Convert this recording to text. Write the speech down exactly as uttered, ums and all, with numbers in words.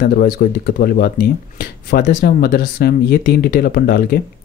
हैं, अदरवाइज़ कोई दिक्कत वाली बात नहीं है। Father's name, mother's name, ये तीन डिटेल अपन डाल के।